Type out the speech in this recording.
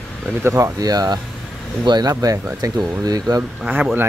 Đấy, Mr. Thọ thì cũng vừa lắp về và tranh thủ thì hai bộ này.